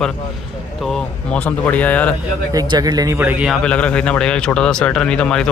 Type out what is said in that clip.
पर। तो मौसम तो बढ़िया है यार, एक जैकेट लेनी पड़ेगी यहाँ पे, लग रहा है खरीदना पड़ेगा एक छोटा सा स्वेटर, नहीं तो हमारी तो।